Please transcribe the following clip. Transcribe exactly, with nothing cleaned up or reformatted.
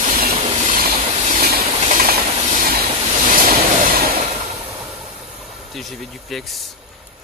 T G V duplex.